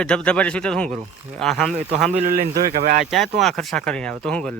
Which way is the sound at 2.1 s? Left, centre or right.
Right.